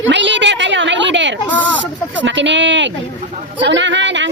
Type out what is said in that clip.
May leader kayo, may leader. Makinig. Sa unahan, ang